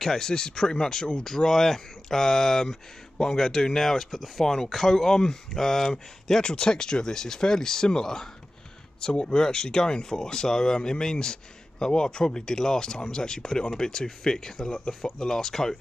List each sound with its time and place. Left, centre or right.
0.0 s speech: centre